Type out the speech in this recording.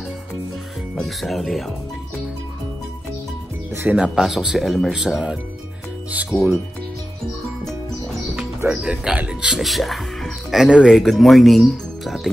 Mag-isa uli ako dito. Kasi napasok si Elmer sa school. Third year college na siya. Anyway, good morning sa ating